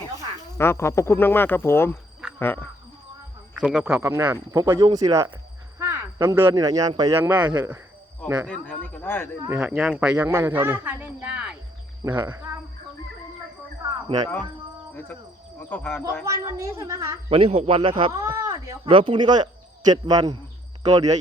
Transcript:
แล้วค่ะ ขอบพระคุณมากๆครับผมฮะส่งกับข้าวกับน้ำผมก็ยุ่งสิละ ค่ะ น้ำเดินนี่แหละย่างไปย่างมาเถอะ ออกเล่นแถวนี้ก็ได้เล่น นี่ฮะย่างไปย่างมาแถวๆนี้ ได้ค่ะเล่นได้ นะฮะ นะ เอาเดี๋ยวสักมันก็ผ่านไป 6 วันวันนี้ใช่ไหมคะ วันนี้6 วันแล้วครับ อ๋อเดี๋ยวค่ะ เดี๋ยวพรุ่งนี้ก็7 วันก็เหลือ